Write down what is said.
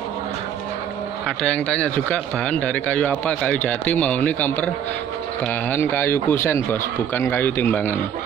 Ada yang tanya juga bahan dari kayu apa? Kayu jati, mahoni, kamper, bahan kayu kusen bos, bukan kayu timbangan.